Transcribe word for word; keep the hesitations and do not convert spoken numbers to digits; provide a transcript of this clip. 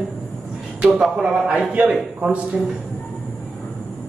তো তখন আবার আই কি হবে? কনস্ট্যান্ট।